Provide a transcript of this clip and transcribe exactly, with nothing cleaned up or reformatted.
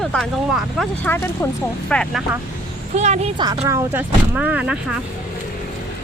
อยู่ต่างจังหวัดก็จะใช้เป็นขนส่งแฟลตนะคะ เพื่อที่จะเราจะสามารถนะคะ